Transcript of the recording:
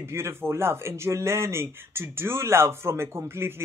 Beautiful love, and you're learning to do love from a completely